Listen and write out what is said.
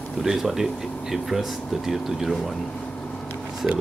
Today is what date? April 30th, 2017.